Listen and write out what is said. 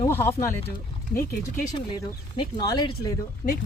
నువ్వు half knowledge, నీకు education లేదు, నీకు నాలెడ్జ్ లేదు, నీకు.